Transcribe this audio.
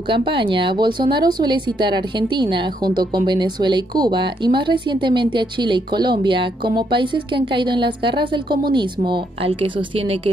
Campaña, Bolsonaro suele citar a Argentina, junto con Venezuela y Cuba, y más recientemente a Chile y Colombia, como países que han caído en las garras del comunismo, al que sostiene que